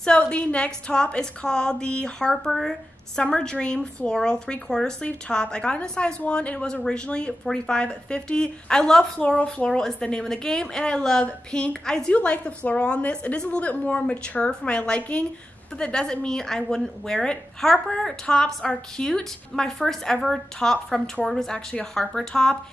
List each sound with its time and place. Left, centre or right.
0.0 s a woman's voice: centre
9.2 s a woman's voice: centre
9.7 s a woman's voice: centre